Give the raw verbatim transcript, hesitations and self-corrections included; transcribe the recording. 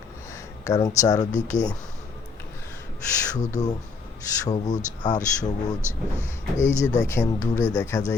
কারণ চারদিকে শুধু সবুজ আর সবুজ। এই যে দেখেন দূরে দেখা যায়।